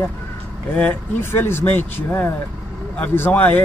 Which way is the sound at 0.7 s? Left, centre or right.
Left.